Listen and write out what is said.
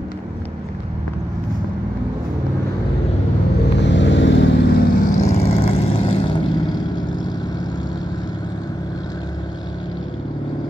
(no speech)